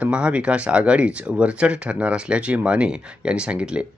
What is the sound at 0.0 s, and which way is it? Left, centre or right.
Speech, centre.